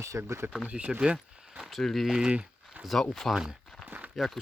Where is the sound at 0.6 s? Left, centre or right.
Centre.